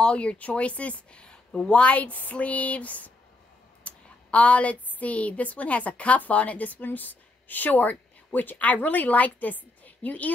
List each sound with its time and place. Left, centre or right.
0.0 s a woman's voice: centre
3.8 s a sound: left
4.9 s a woman's voice: left